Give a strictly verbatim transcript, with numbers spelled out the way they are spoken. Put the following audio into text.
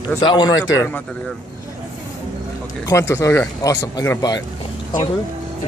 That one right there. ¿Cuántos? Okay, awesome. I'm gonna buy it. How much is it?